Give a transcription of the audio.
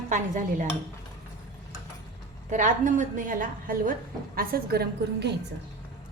पाणी झालेलं आहे. तर आदनमधनं ह्याला हलवत असंच गरम करून घ्यायचं.